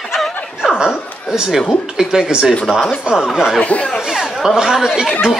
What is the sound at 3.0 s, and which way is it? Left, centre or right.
Speech, centre.